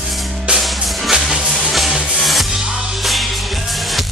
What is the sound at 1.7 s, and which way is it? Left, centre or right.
Music, centre.